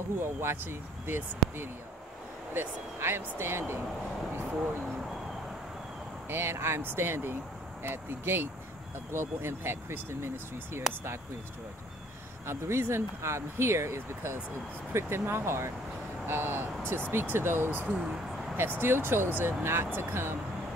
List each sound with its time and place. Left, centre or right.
0.4 s speech: right
6.2 s speech: right
12.4 s speech: right
17.9 s speech: centre
18.8 s speech: right